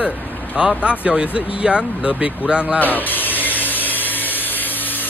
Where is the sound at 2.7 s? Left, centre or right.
Left.